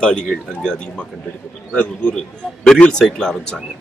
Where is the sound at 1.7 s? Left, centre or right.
Centre.